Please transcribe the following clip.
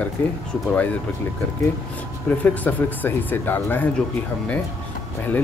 करके सुपरवाइज़र पर क्लिक करके प्रीफिक्स सफिक्स सही से डालना है जो कि हमने पहले।